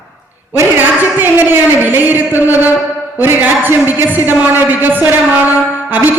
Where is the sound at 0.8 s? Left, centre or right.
Right.